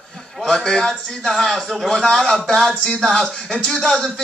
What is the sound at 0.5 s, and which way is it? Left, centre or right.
Speech, centre.